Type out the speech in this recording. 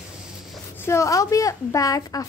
So I'll be back after.